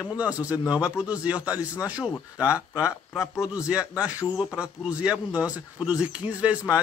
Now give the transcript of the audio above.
Abundância. Você não vai produzir hortaliças na chuva, tá? Para produzir na chuva, para produzir abundância, produzir 15 vezes mais.